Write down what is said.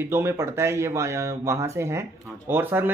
में पड़ता है, ये वहाँ से हैं। और सर मैं